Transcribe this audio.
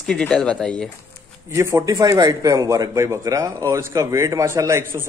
इसकी डिटेल बताइए। ये 45 हाइट पे है मुबारक भाई बकरा, और इसका वेट माशाल्लाह 100।